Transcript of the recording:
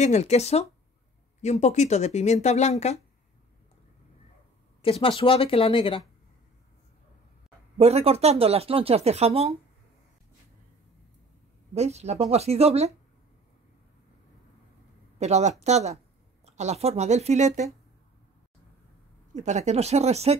Bien el queso y un poquito de pimienta blanca, que es más suave que la negra. Voy recortando las lonchas de jamón. ¿Veis? La pongo así doble, pero adaptada a la forma del filete. Y para que no se reseque.